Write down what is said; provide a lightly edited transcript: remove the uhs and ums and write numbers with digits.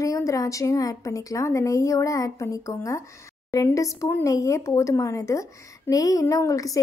திராட்சையும் ஆட் பண்ணிக்கலாம். அந்த நெய்யோடு ஆட் பண்ணிக்கோங்க. 2 ஸ்பூன் நெய்யே போதுமானது. நெய் இன்னும் உங்களுக்கு.